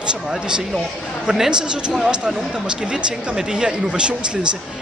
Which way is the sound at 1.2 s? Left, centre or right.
Centre.